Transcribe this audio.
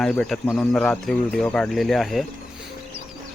नाही भेटत, म्हणून रात्री व्हिडिओ काढलेले आहे.